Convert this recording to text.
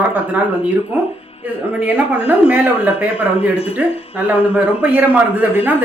10 நாள் வந்து இருக்கும். நீ என்ன பண்ணணும்னா மேலே உள்ள பேப்பரை வந்து எடுத்துட்டு நல்லா வந்து ரொம்ப ஈரமாக இருந்தது அப்படின்னா அந்த